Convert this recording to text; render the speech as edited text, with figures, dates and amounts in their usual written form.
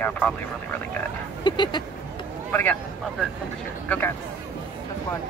Are probably really, really good. But again, love the cheers. Go Cats. Go squad.